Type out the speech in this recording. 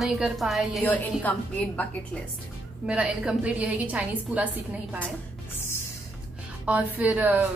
नहीं कर पाए। Your incomplete bucket list. मेरा इनकम्प्लीट ये है कि चाइनीज पूरा सीख नहीं पाए। और फिर।